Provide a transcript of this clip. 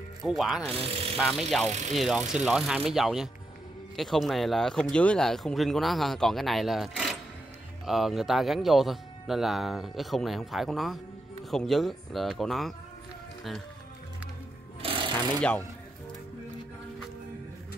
Cú quả này nè, ba máy dầu, cái gì đòn xin lỗi, hai máy dầu nha. Cái khung này là khung dưới là khung rin của nó ha, còn cái này là người ta gắn vô thôi, nên là cái khung này không phải của nó, cái khung dưới là của nó. Nè, hai máy dầu.